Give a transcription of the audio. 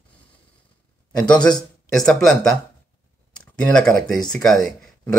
Entonces, esta planta tiene la característica de